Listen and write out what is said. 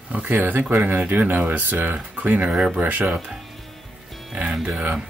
Okay, I think what I'm going to do now is clean our airbrush up and